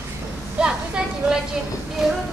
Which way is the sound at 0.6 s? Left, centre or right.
Centre.